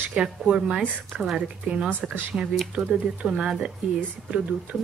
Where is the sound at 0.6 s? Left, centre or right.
Right.